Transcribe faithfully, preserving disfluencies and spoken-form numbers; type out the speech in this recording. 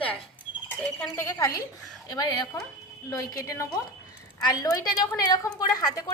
তো এখান থেকে খালি এবার এরকম লই কেটে নেবো। আর লইটা যখন এরকম করে হাতে করে।